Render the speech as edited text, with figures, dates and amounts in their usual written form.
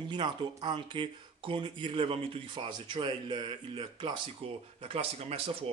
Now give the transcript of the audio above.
Combinato anche con il rilevamento di fase, cioè la classica messa a fuoco.